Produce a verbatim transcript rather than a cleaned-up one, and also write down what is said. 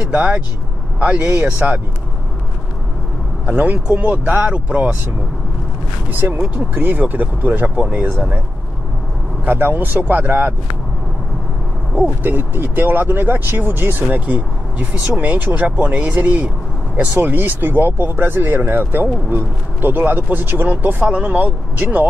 Alheia, sabe? A não incomodar o próximo. Isso é muito incrível aqui da cultura japonesa, né? Cada um no seu quadrado. Uh, tem, e tem o lado negativo disso, né? Que dificilmente um japonês ele é solícito igual o povo brasileiro, né? Tem um, todo o lado positivo, eu não tô falando mal de nós.